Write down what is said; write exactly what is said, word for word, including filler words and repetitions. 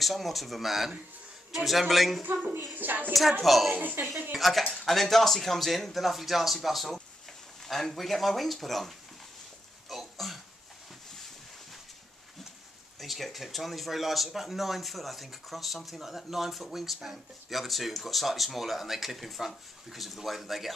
Somewhat of a man to resembling a tadpole. Okay, and then Darcy comes in, the lovely Darcey Bussell, and we get my wings put on. Oh. These get clipped on, these very large, about nine foot I think across, something like that, nine foot wingspan. The other two have got slightly smaller and they clip in front because of the way that they get.